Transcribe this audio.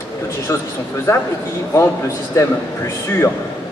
Toutes ces choses qui sont faisables et qui rendent le système plus sûr.